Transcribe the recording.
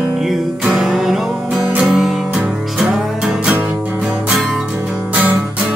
You can only try.